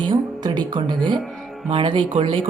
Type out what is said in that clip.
திருடிக்கொண்டது. மனதை கொள்ளை.